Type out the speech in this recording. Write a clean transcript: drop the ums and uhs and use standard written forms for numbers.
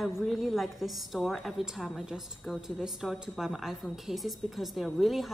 I really like this store. Every time I just go to this store to buy my iPhone cases because they're really high.